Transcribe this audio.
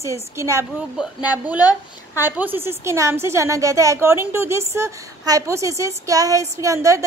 की nebular hypothesis के नाम से जाना गया था। According to this hypothesis क्या है इसके अंदर?